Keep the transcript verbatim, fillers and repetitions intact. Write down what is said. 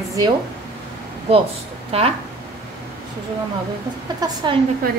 Eu gosto, tá? Deixa eu jogar uma água enquanto tá saindo a clareira.